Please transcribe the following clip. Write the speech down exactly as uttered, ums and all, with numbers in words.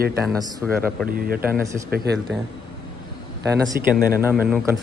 ये टेनिस वगैरह पड़ी हुई है, टेनिस इस पे खेलते हैं। टेनिस ही कहते हैं ना, मैनू।